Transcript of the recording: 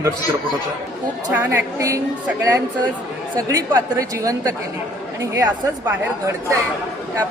सुंदर चित्रपट होता. खूप छान ॲक्टिंग सगळ्यांचं, सगळी पात्र जिवंत केली आणि हे असंच बाहेर घडतंय. त्या.